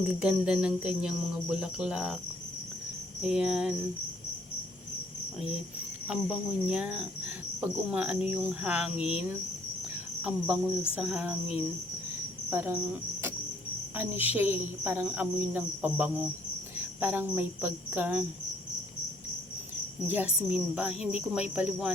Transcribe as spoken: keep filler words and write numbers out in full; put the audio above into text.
Gaganda ng kanyang mga bulaklak. Ayan. Ayan. Ang bango niya. Pag umaano yung hangin, ang bango sa hangin. Parang, ano siya eh, parang amoy ng pabango. Parang may pagka jasmine ba? Hindi ko maipaliwanag.